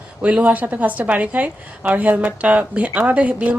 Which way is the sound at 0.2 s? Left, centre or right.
Centre.